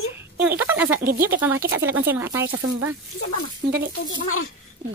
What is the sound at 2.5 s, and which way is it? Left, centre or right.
Speech, right.